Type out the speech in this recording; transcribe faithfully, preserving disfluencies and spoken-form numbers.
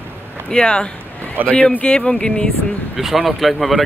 Ja, die Umgebung genießen. Wir schauen auch gleich mal, weil da